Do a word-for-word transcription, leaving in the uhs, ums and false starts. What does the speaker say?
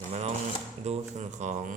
เดี๋ยวมาลองดูส่วนของ